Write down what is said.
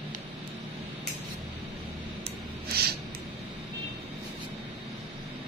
(no speech)